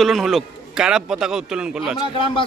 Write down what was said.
উত্তোলন হলো, কারা পতাকা উত্তোলন করলো আজকে? আমরা গ্রামবাসী।